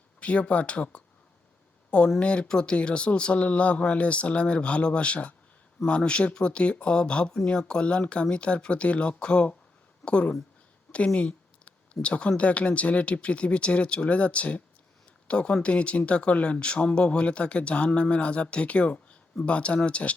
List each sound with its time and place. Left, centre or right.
0.2 s speech: centre
2.1 s speech: centre
10.9 s a sound: centre
11.9 s speech: centre